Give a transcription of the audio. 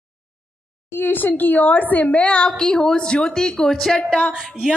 की ओर से मैं आपकी होस्ट ज्योति कोचट्टा।